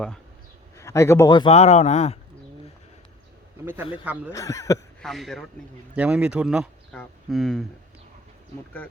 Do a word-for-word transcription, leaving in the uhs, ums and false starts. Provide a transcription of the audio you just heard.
ไอกระบอกไฟฟ้าเรานะ อืมยังไม่ทันได้ทำเลย ทำแต่รถนี่ ยังไม่มีทุนเนาะ ครับ อืม หมดก็